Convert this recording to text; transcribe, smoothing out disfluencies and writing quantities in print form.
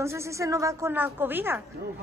Entonces ese no va con la cobija.